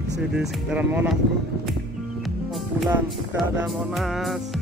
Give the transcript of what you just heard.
Saya di sekitaran Monas, bro. Mau pulang, kita ada Monas.